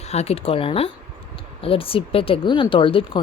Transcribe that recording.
ಹಾಕಿಟ್ಕೊಳ್ಳೋಣ. ಅದರ ಸಿಪ್ಪೆ ತೆಗೆದು ನಾನು ತೊಳೆದಿಟ್ಕೊಂಡು.